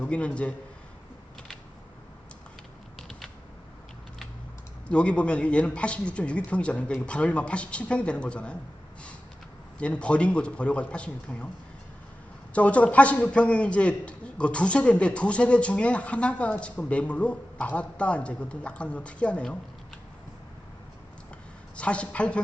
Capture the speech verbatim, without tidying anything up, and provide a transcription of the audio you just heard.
여기는 이제 여기 보면 얘는 팔십육 점 육이 평이잖아요. 그러니까 이거 반올림하면 팔십칠 평이 되는 거잖아요. 얘는 버린 거죠. 버려가지고 팔십육 평이요. 자, 어쨌건 팔십육 평이 이제 두 세대인데 두 세대 중에 하나가 지금 매물로 나왔다. 이제 그것도 약간 좀 특이하네요. 사십팔 평.